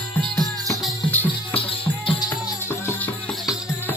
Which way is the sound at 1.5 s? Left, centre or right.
Left.